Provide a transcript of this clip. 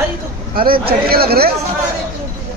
अरे चटके लग रहे।